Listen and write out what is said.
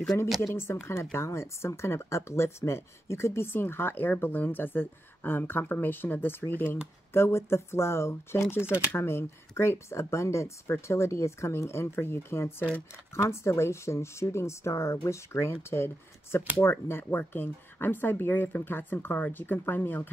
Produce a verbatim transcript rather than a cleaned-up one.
You're going to be getting some kind of balance, some kind of upliftment. You could be seeing hot air balloons as a um, confirmation of this reading. Go with the flow. Changes are coming. Grapes, abundance, fertility is coming in for you, Cancer. Constellation, shooting star, wish granted, support, networking. I'm Siberia from Cats and Cards. You can find me on